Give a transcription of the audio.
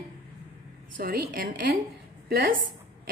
Mn plus.